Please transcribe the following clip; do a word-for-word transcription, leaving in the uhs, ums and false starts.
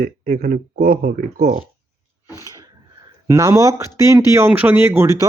এখানে ক হবে, ক। নামক তিনটি অংশ নিয়ে গঠিত।